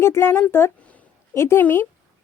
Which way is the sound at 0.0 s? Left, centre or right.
Left.